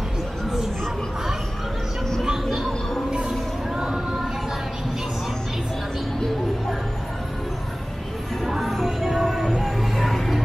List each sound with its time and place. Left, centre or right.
2.2 s music: centre
3.1 s a sound: right
8.5 s music: centre